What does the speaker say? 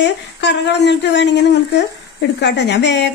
കറ കളഞ്ഞിട്ട് വേണമെങ്കിൽ നിങ്ങൾക്ക് എടുക്കാട്ടോ. ഞാൻ വേഗം.